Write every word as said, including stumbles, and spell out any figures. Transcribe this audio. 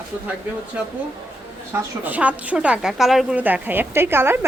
মাত্র থাকবে হচ্ছে আপু সাতশো টাকা। সাতশো টাকা। কালারগুলো দেখাই, একটাই কালার।